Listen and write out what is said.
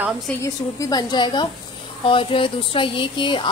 आराम से ये सूट भी बन जाएगा। और दूसरा ये कि।